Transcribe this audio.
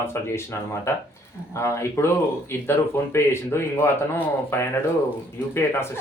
Transfer చేసిన అనమాట. ఇప్పుడు ఇద్దరు ఫోన్పే చేసిండ్రు, ఇంకో అతను 500 యూపీఐ ట్రాన్సాక్షన్.